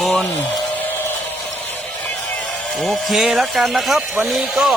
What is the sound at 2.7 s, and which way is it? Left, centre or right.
Speech, centre.